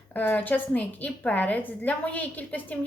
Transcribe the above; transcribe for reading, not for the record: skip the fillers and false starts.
Часник і перець. Для моєї кількості.